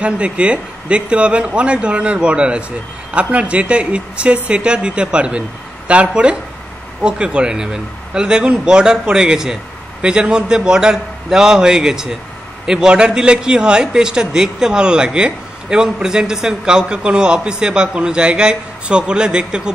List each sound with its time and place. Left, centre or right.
0.0 s a man's voice: right